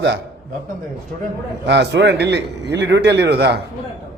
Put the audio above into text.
ಹಾ, ಸ್ಟೂಡೆಂಟ್. ಇಲ್ಲಿ ಡ್ಯೂಟಿಯಲ್ಲಿ ಇರೋದಾ?